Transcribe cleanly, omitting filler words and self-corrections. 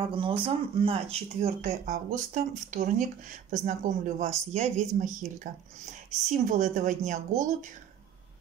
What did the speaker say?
Прогнозом на 4 августа, вторник, познакомлю вас я, ведьма Хельга. Символ этого дня – голубь.